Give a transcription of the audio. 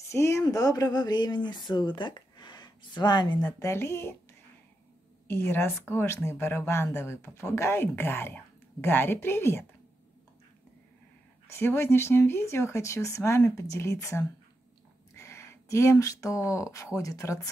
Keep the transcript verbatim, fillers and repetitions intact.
Всем доброго времени суток! С вами Натали и роскошный барабандовый попугай Гарри. Гарри, привет! В сегодняшнем видео хочу с вами поделиться тем, что входит в рацион.